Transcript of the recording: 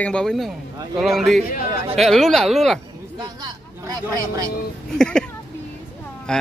Yang bawain dong. Tolong di lu lah. Enggak. Pre.